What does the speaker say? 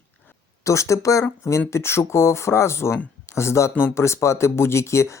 Тож тепер він підшукував фразу, здатну приспати будь-які